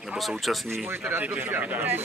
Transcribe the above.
Nebo se účastní.